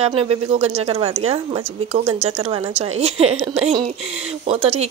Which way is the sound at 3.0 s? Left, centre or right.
Right.